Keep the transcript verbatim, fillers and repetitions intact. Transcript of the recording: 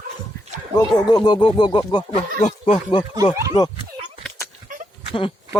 Go go go go go go go go go go go go go.